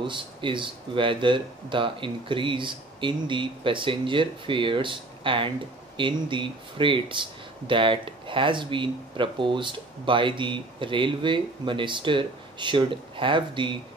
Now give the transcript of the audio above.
Is whether the increase in the passenger fares and in the freights that has been proposed by the Railway Minister should have the